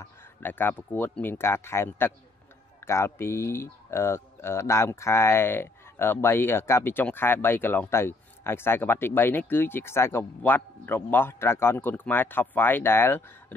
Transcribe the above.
ដែលការប្រកួតមានការថែមទឹកកាលពីដើមខែ3កាលពីចុងខែ3កន្លងទៅ។ ហើយខ្សែក្រវ៉ាត់ទី3នេះគឺជាខ្សែក្រវ៉ាត់របស់ Dragon គុនខ្មែរ Top 5 ដែល